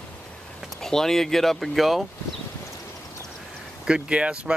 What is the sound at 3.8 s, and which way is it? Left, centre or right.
Speech, centre.